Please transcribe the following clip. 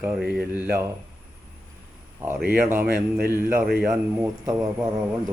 അറിയില്ല. അറിയണമെന്നില്ലറിയാൻ മൂത്തവർ പറ.